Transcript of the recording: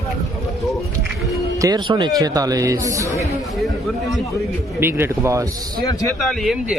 1346, B grade કપાસ. 1346 એમજે.